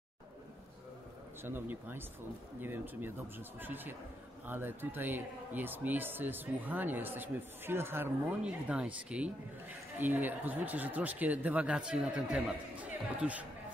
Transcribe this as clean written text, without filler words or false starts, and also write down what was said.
Szanowni Państwo, nie wiem, czy mnie dobrze słyszycie, ale tutaj jest miejsce słuchania. Jesteśmy w Filharmonii Gdańskiej i pozwólcie, że troszkę dywagacji na ten temat. Otóż